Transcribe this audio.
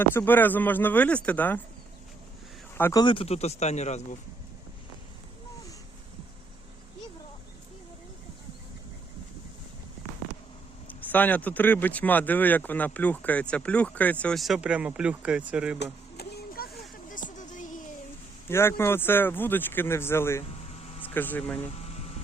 На цю березу можна вилізти, да? А коли ти тут останній раз був? Півроку назад. Саня, тут риби тьма, диви, як вона плюхкається. Плюхкається, ось все прямо плюхкається риба. Блин, как мы тогда сюда доедем? Як ми оце вудочки не взяли, скажи мені.